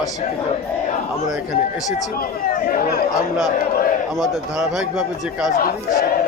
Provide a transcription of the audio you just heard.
বার্ষিকীতে আমরা এখানে এসেছি এবং আমরা আমাদের ধারাবাহিকভাবে যে কাজগুলি সেগুলো।